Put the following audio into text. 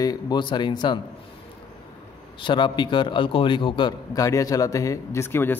बहुत सारे इंसान शराब पीकर, अल्कोहलिक होकर गाड़ियाँ चलाते हैं, जिसकी वजह।